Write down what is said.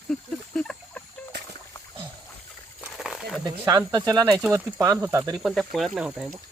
आता शांत चला ना, याच्यावरती पान होता तरी पण त्या पळत नाही होत आहे बघ.